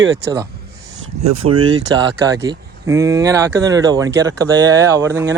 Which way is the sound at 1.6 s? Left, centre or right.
Centre.